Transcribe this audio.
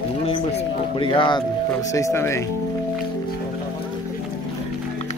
Não lembro. Obrigado. Pra vocês também.